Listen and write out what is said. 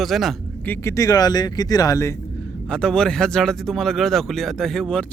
आहे ना की किती गळाले, किती राहिले. आता वर ह्याच झाडाची तुम्हाला गळ दाखवली. आता हे वर.